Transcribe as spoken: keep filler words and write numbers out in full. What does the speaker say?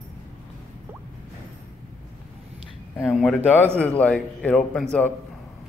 And what it does is like it opens up.